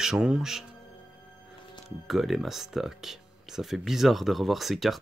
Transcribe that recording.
Échange. Golemastoc. Ça fait bizarre de revoir ces cartes.